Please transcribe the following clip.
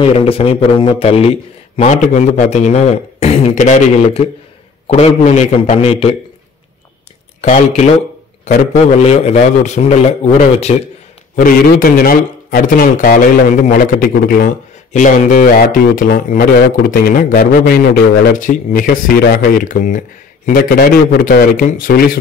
2 சினை பருவமோ தள்ளி மாட்டுக்கு வந்து பார்த்தீங்கன்னா கிடாரிகளுக்கு குடல் புழு நீக்கம் பண்ணிட்டு 1/4 கிலோ கருப்போ வெள்ளையோ ஏதாவது ஒரு சுண்டலை ஊற வச்சு ஒரு 25 நாள் அடுத்த நாள் காலையில் வந்து முளை கட்டி கொடுக்கலாம், இல்லை வந்து ஆட்டி ஊற்றலாம். இந்த மாதிரி ஏதாவது கொடுத்தீங்கன்னா கர்ப்பப்பையினுடைய வளர்ச்சி மிக சீராக இருக்குங்க. இந்த கிடாரியை பொறுத்த வரைக்கும் சுழி.